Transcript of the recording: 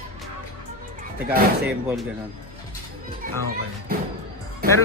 Taga-assemble, ganun. Ah, okay. Pero